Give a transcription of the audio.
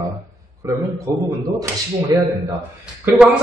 그러면 그 부분도 다 시공을 해야 됩니다. 그리고 항상